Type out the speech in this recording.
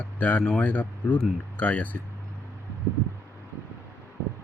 ดาน้อยครับ รุ่นกายสิทธิ์